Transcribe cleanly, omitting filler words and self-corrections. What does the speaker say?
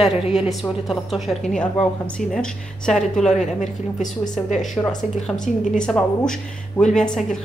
سعر الريال السعودي 13 جنيه 54 قرش. سعر الدولار الأمريكي اليوم في السوق السوداء الشراء سجل 50 جنيه 7 قروش، والبيع سجل.